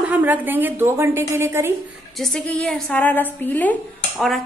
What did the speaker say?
हम रख देंगे 2 घंटे के लिए करीब, जिससे कि ये सारा रस पी लें और।